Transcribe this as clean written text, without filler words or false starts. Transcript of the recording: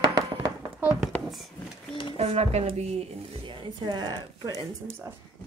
Hold it, please. I'm not going to be in the video. I need to put in some stuff.